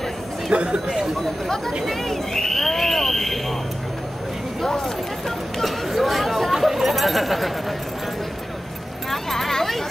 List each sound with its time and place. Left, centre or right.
0.5 s speech: right
1.9 s speech: centre
4.6 s speech: centre
5.6 s speech: centre
9.1 s speech: centre